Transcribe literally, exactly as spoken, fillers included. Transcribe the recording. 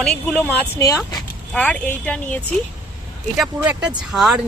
অনেকগুলো মাছ নেয়া, আর এইটা নিয়েছি, এটা পুরো একটা ঝাড়।